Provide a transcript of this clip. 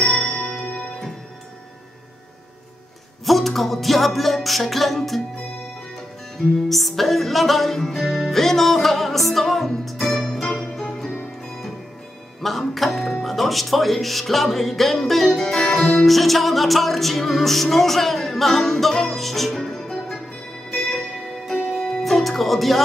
Wódko, diable przeklęty, sperla daj, wynocha stąd. Mam karma dość twojej szklanej gęby, życia na czarcim sznurze mam dość. Wódko, diable.